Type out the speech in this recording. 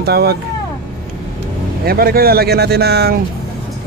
Tawag. Ayan pare ko, lalagyan natin ng